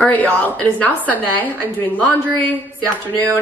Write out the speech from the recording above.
All right, y'all, it is now Sunday. I'm doing laundry. It's the afternoon.